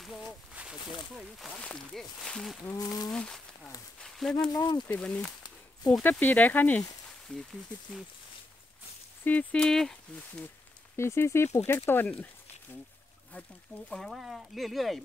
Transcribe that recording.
อยู่เกษตรอำเภออยู่ 3 ปีเด้ อ๋อ เลยมาลองติบัดนี้ ปลูกแต่ปีใดคะนี่ ปี 44 44 44 ปี 44 ปลูกจักต้น ปลูกให้ปลูกให้ว่าเรื่อยๆ